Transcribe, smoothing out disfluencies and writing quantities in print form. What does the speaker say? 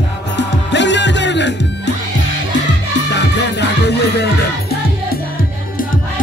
Tok ye Jordan. Dakɛ, dakɛ ye Jordan.